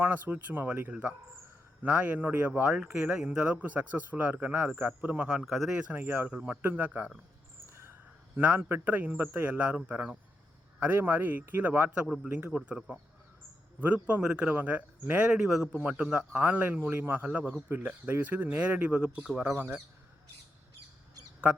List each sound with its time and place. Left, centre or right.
0.0 s speech: right
6.2 s speech: centre
8.4 s speech: right
12.0 s speech: centre
13.8 s speech: centre
19.5 s speech: right